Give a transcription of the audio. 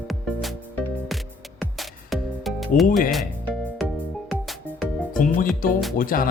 오후에 공문이 또 오지 않았.